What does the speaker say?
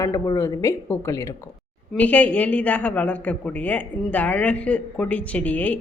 ஆண்டு முழுவதுமே பூக்கள் இருக்கும். மிக எளிதாக வளர்க்கக்கூடிய இந்த அழகு கொடி செடியை.